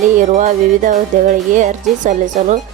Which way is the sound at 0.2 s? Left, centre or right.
Centre.